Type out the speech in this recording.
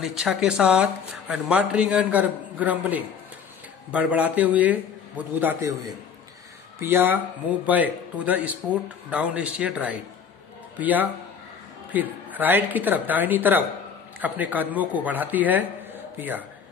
अनिच्छा के साथ, and muttering and grumbling, बड़बड़ाते हुए, बुदबुदाते हुए। Pia move back to the spot down straight right. पिया फिर राइट की तरफ, दाहिनी तरफ अपने कदमों को बढ़ाती है पिया।